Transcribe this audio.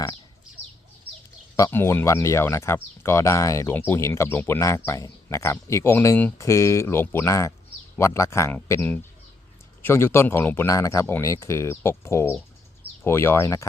ประมูลวันเดียวนะครับ ก็ได้หลวงปู่หินกับหลวงปู่นาคไปนะครับ อีกองค์หนึ่งคือหลวงปู่นาควัดระฆังเป็น ช่วงยุคต้นของหลวงปู่นาคนะครับ องค์นี้คือปกโพ โพย้อยนะครับ